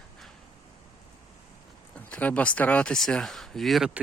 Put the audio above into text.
Треба старатися вірити.